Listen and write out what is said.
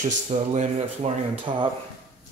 Just the laminate flooring on top.